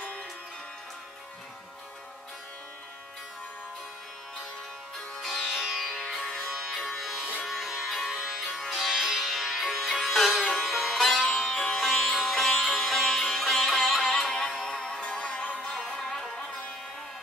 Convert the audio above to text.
(no speech)